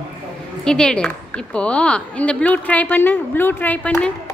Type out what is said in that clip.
இது எடு. இப்போ இந்த ப்ளூ ட்ரை பண்ணு, ப்ளூ ட்ரை பண்ணு.